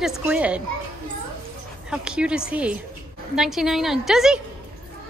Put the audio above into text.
A squid. How cute is he? $19.99. Does he?